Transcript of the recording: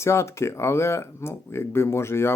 Десятки, але, ну, якби може я.